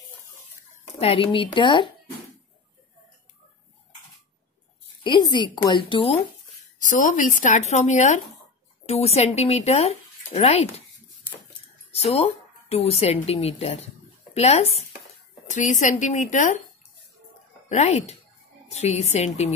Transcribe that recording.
Perimeter is equal to, so we'll start from here, 2 centimeter, right? So 2 centimeter plus 3 centimeter, right? 3 centimeter.